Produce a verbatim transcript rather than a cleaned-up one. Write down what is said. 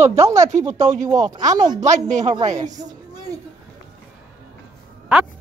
Look, don't let people throw you off. I don't like being harassed. I